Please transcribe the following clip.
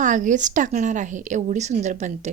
मागेच टाकणार आहे, एवढी सुंदर बनते.